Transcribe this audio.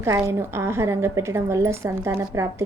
కాయను ఆహారంగా పెట్టడం వల్ల సంతాన ప్రాప్తి.